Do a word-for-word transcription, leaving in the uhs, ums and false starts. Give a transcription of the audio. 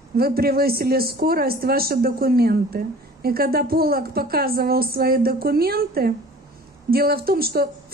Вы превысили скорость, ваши документы. И когда Полак показывал свои документы, дело в том, что